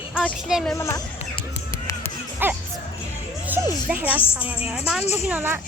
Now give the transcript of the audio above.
Alkışlayamıyorum ama. Evet. Şimdi Zehra sallanıyor. Ben bugün ona